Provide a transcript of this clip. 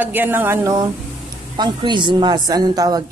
Lagyan ng ano, pang Christmas. Anong tawag?